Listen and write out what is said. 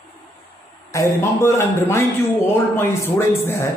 I remember and remind you all my students that